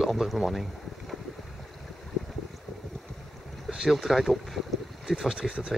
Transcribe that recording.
Andere bemanning. Zilt draait op. Dit was Drifter 2.